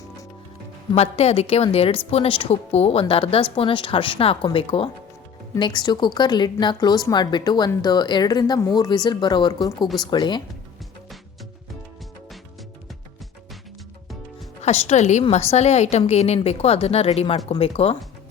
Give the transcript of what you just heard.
ಮತ್ತು ಅದಕ್ಕೆ ಒಂದು 2 ಸ್ಪೂನಷ್ಟು ಉಪ್ಪು, ಒಂದು ಅರ್ಧ ಸ್ಪೂನಷ್ಟು ಅರಿಶಿನ ಹಾಕ್ಕೊಬೇಕು. ನೆಕ್ಸ್ಟು ಕುಕ್ಕರ್ ಲಿಡ್ನ ಕ್ಲೋಸ್ ಮಾಡಿಬಿಟ್ಟು ಒಂದು 2ರಿಂದ 3 ವಿಸಿಲ್ ಬರೋವರೆಗೂ ಕೂಗಿಸ್ಕೊಳ್ಳಿ. ಅಷ್ಟರಲ್ಲಿ ಮಸಾಲೆ ಐಟಮ್ಗೆ ಏನೇನು ಬೇಕೋ ಅದನ್ನು ರೆಡಿ ಮಾಡ್ಕೊಬೇಕು.